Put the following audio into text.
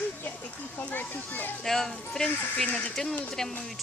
Та, в принципі, і на дитину утримують.